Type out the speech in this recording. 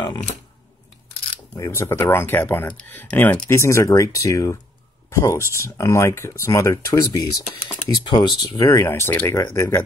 Maybe I put the wrong cap on it. Anyway, these things are great to post. Unlike some other TWSBIs, these post very nicely. They've got